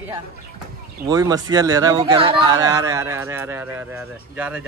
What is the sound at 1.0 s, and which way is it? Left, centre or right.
Speech, centre.